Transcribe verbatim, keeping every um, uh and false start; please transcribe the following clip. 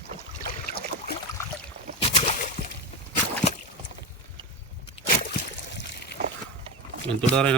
Ganito na rin.